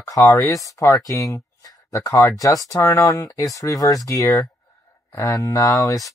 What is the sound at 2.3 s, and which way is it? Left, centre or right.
Speech, left.